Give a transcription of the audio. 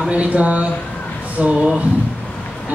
America. So.